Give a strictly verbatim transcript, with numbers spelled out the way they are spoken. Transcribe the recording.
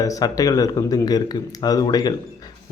சட்டைகள் வந்து இங்கே இருக்குது, அதாவது உடைகள்.